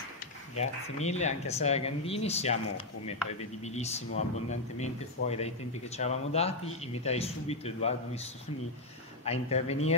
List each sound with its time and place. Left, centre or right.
0.6 s speech: left
3.6 s speech: left
9.2 s speech: centre